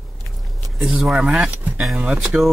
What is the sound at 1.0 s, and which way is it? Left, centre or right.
Speech, centre.